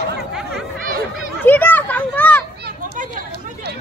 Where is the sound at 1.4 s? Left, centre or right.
Centre.